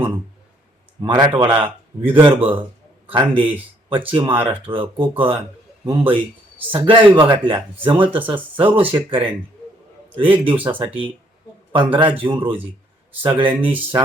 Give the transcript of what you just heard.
म्हणून मराठवाडा, विदर्भ, खानदेश, पश्चिम महाराष्ट्र, कोकण, मुंबई सगळ्या विभागातल्या जमल तसं सर्व शेतकऱ्यांनी एक दिवसासाठी 15 जून रोजी सगळ्यांनी शांत.